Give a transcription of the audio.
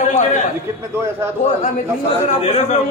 लिखित में दो ऐसा। हाँ, मैं दूंगा सर आपको।